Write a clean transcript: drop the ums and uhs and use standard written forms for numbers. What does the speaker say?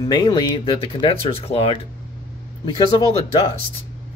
Mainly that the condenser is clogged because of all the dust.